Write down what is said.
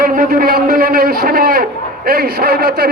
মজুরি আন্দোলনের সময় এই স্বৈরাচারী।